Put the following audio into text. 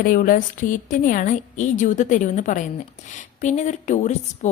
വരെയുള്ള സ്ട്രീറ്റിനെയാണ് ഈ ജൂത തെരുവെന്ന് പറയുന്നത്. പിന്നെ ഇതൊരു ടൂറിസ്റ്റ്.